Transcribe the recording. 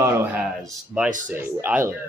Has my state where I live.